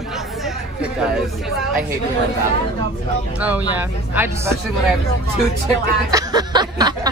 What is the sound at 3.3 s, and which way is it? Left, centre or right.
A woman's voice, centre.